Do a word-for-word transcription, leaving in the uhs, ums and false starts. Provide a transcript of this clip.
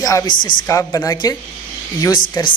आप इससे स्कार्फ बना के यूज़ कर।